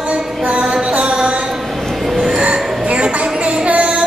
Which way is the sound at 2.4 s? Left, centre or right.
Right.